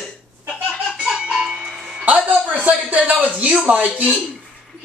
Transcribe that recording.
I thought for a second there that was you, Mikey.